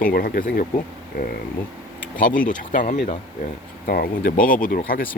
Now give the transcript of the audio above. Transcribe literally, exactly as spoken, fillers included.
동글하게 생겼고, 예, 뭐 과분도 적당합니다. 예, 적당하고 이제 먹어보도록 하겠습니다.